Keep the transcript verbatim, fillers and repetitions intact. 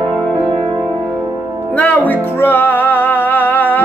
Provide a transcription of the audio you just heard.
Now we cry.